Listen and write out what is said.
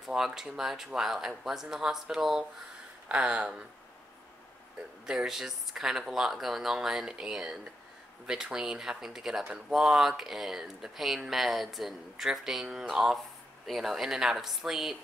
Vlog too much while I was in the hospital. There's just kind of a lot going on, and between having to get up and walk and the pain meds and drifting off, you know, in and out of sleep.